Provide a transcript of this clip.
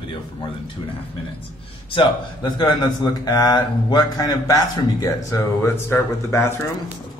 Video for more than 2.5 minutes. So let's go ahead and let's look at what kind of bathroom you get. So let's start with the bathroom. Of